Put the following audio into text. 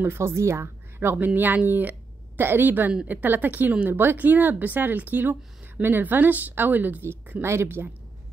الفظيع، رغم ان يعني تقريبا ال3 كيلو من البايكلينا بسعر الكيلو من الفانيش أو اللودفيك مقارب يعني.